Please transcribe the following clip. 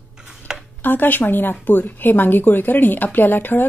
आकाशवाणी नागपूर. हेमांगी कुलकर्णी आपल्याला ठळक.